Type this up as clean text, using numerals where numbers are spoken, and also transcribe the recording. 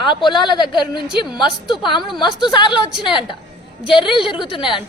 ఆ పొలాల దగ్గర నుంచి మస్తు పాములు మస్తు సార్లు వచ్చినాయంట, జర్రీలు తిరుగుతున్నాయంట.